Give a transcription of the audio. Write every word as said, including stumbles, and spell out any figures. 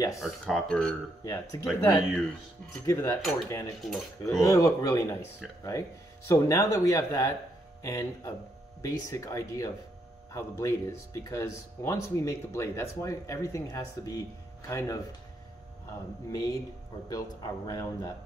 Yes. Or copper. Yeah, to give like that reuse. To give it that organic look. Cool. It'll look really nice, Yeah. right? So now that we have that and a basic idea of how the blade is, because once we make the blade, that's why everything has to be kind of um, made or built around that.